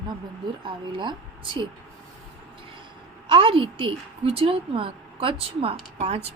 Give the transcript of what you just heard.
બંદર આવેલા છે. આ રીતે ગુજરાતમાં કચ્છમાં પાંચ.